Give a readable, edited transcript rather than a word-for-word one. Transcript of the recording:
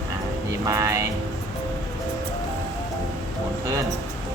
หนีบไม้ หมุนขึ้น